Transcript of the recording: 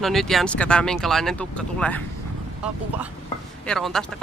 No nyt jänskätään, minkälainen tukka tulee. Apua. Eroon tästä.